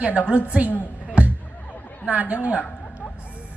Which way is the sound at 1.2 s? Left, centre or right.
Right.